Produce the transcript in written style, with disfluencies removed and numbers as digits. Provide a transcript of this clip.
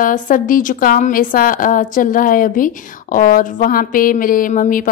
सर्दी जुकाम ऐसा चल रहा है अभी। और वहाँ पे मेरे मम्मी।